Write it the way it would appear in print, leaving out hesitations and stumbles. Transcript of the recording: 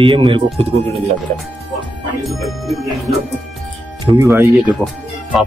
ये मेरे को खुद को भी डर लग रहा है, क्योंकि भाई ये देखो। आप।